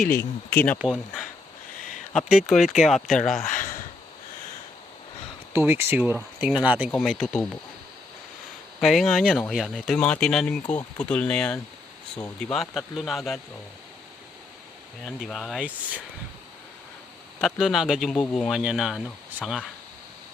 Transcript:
Siling kinapon. Update ko ulit kayo after 2 weeks siguro. Tingnan natin kung may tutubo. Kaya nga niya, no. Ayan, ito yung mga tinanim ko. Putol na yan. So, di ba? Tatlo na agad. Oh. Ayan, di ba guys? Tatlo na agad yung bubunga niya na ano, sanga.